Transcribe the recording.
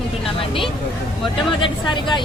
ఉంటున్నామండి. మొట్టమొదటిసారిగా.